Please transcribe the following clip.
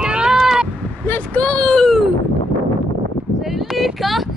Let's go! So Luca.